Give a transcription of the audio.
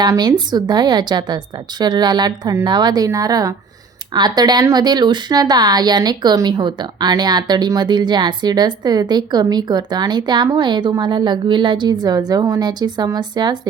विटामिन्ससुद्धा याच्यात असतात. शरीराला थंडावा देणारं, आतड्यांमधील उष्णता याने कमी होतं आणि आतडीमधील जे ॲसिड असतं ते कमी करतं आणि त्यामुळे तुम्हाला लघवीला जी जळजळ होण्याची समस्या असते.